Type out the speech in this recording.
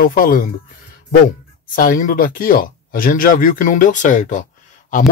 Falando. Bom, saindo daqui, ó, a gente já viu que não deu certo, ó. A